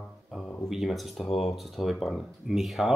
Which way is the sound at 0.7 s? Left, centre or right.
Centre.